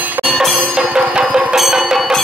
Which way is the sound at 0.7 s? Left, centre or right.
Right.